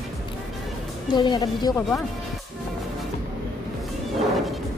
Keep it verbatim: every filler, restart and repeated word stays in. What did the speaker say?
ধরে একটা ভিডিও করবো। হ্যাঁ।